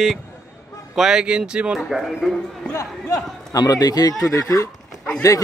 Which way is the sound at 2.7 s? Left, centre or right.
Left.